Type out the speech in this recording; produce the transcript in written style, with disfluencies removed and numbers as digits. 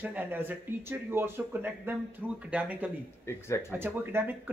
And as a teacher you also connect them through academically. Exactly. अच्छा, वो academic.